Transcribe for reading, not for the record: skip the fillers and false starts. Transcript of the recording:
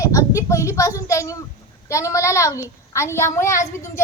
अगदी पहिलीपासून त्यांनी त्यांनी मला लावली आणि यामुळे आज मी तुमच्या.